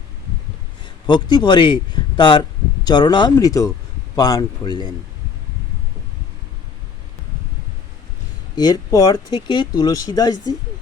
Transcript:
ভক্তিভরে তার চরণামৃত পান করলেন। এরপর থেকে তুলসীদাসজি।